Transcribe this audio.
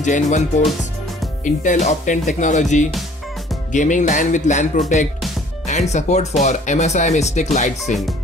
Gen 1 ports, Intel Optane technology, gaming LAN with LAN Protect, and support for MSI Mystic LightSync.